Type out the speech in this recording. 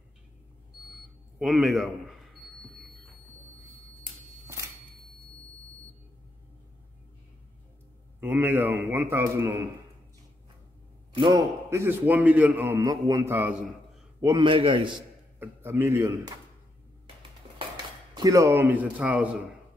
1 mega ohm. 1 mega ohm, 1000 ohm. No, this is 1 million ohm, not 1000. 1 mega is a million. Kilo ohm is 1,000.